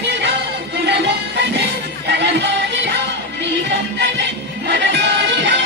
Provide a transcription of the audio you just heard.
గుణమొక్కటే, తలమారినా.